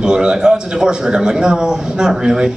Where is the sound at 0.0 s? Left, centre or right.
Centre.